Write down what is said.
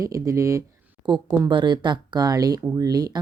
ഇതിൽ കുക്കുംബർ, തക്കാളി, ഉള്ളി.